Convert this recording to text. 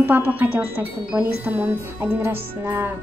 Папа хотел стать футболистом, он один раз на